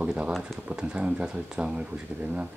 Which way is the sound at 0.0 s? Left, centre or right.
Centre.